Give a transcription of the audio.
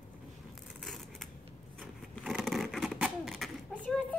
What's